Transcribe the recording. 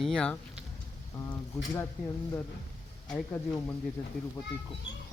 અહીંયા ગુજરાતની અંદર આ એક જ એવું મંદિર છે તિરુપતિ.